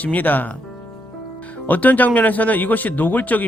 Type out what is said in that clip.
것입니다. 어떤 장면에서는 이것이 노골적입니다.